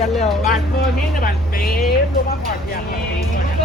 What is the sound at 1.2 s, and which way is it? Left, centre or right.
Speech, left.